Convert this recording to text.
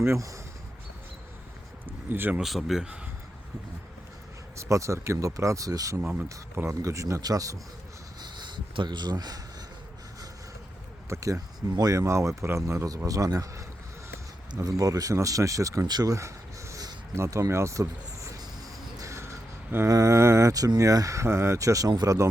Idziemy sobie spacerkiem do pracy. Jeszcze mamy ponad godzinę czasu. Także takie moje małe poranne rozważania. Wybory się na szczęście skończyły. Natomiast czy mnie cieszą w Radomiu?